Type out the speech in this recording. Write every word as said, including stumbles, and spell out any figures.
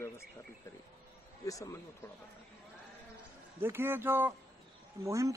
व्यवस्था भी करी, इस संबंध में थोड़ा बताएं। देखिए, जो मुहिम।